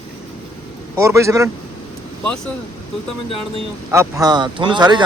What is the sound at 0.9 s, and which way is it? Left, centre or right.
Speech, centre.